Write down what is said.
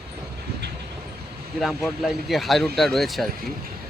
যে রামপুরহাট লাইনে যে হাই রোডটা রয়েছে আর কি,